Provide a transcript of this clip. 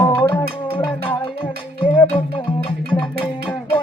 கோட கோட நாளையலையே பொண்ணு ரத்தினமே.